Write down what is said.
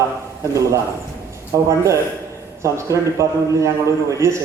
എന്നുള്ളതാണ്. അപ്പോൾ പണ്ട് സംസ്കൃത ഡിപ്പാർട്ട്മെൻറ്റിൽ ഞങ്ങളൊരു വലിയ